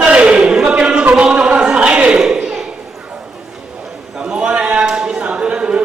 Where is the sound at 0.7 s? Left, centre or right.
Centre.